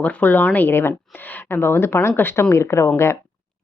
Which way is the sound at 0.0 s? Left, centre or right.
Left.